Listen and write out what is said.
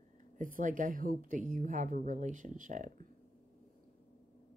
It's like, I hope that you have a relationship.